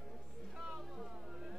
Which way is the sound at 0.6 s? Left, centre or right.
Centre.